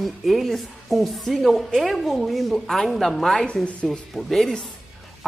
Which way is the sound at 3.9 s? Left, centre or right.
Centre.